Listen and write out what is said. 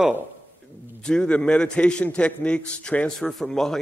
Do the meditation techniques transfer from Mahayana?